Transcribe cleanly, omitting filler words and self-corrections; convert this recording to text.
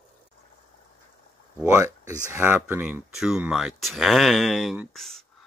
What is happening to my tanks?